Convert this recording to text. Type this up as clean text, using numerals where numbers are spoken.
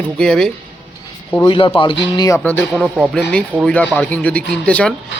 ঢুকে যাবে। Four wheeler parking নিয়ে আপনাদের কোনো প্রবলেম নেই। Four wheeler parking যদি কিনতে চান।